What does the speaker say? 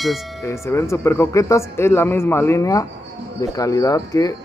Entonces se ven súper coquetas. Es la misma línea de calidad que